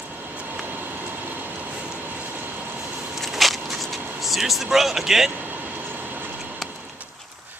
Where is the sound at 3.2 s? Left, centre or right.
Centre.